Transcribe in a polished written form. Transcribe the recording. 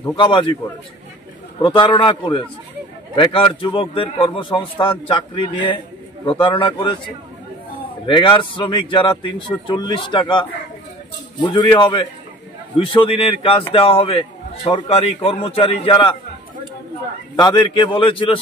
ধোঁকাবাজি করেছে, প্রতারণা করেছে, বেকার যুবকদের কর্মসংস্থান চাকরি নিয়ে প্রতারণা করেছে। রেগার শ্রমিক যারা 340 টাকা মজুরি হবে, 200 দিনের কাজ দেওয়া হবে, সরকারি কর্মচারী যারা তাদেরকে বলেছিল।